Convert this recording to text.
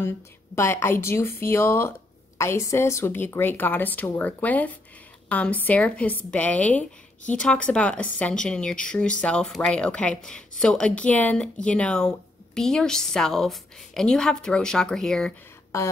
But I do feel Isis would be a great goddess to work with. Serapis Bey, he talks about ascension and your true self, right? Okay. So again, you know, be yourself, and you have throat chakra here.